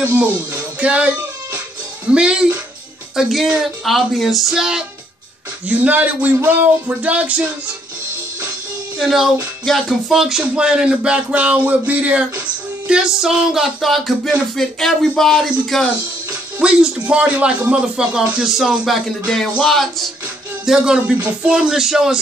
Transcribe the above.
Moving, okay? Me, again, I'll be in SAC, United We Roll Productions. You know, got Con Funk Shun playing in the background. We'll be there. This song I thought could benefit everybody because we used to party like a motherfucker off this song back in the day in Watts. They're going to be performing the show in